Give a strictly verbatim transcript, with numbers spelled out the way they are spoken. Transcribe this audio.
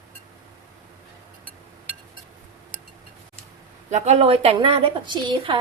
แล้วก็โรยแต่งหน้าด้วยผักชีค่ะ